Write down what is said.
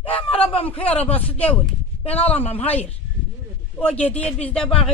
Benim arabam köy arabası değil. Ben alamam, hayır. O gidiyor, biz de bak.